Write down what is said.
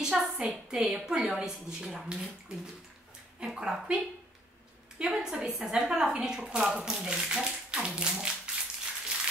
17 e polioli 16 grammi, quindi eccola qui. Io penso che sia sempre alla fine cioccolato fondente, ma vediamo.